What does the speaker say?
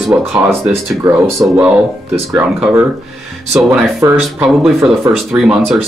What caused this to grow so well, this groundcover. So when I first, probably for the first 3 months or